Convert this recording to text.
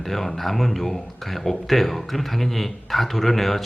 남은 요가 없대요. 그럼 당연히 다 도려내야죠.